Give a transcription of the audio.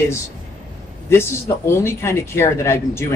This is the only kind of care that I've been doing.